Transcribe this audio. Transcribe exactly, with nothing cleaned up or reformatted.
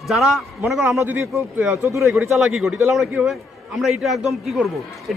যারা মনে করেন আমরা যদি একটু চতুরাই করি, চালাকি করি, তাহলে আমরা কি হবে, আমরা এটা একদম কি করব।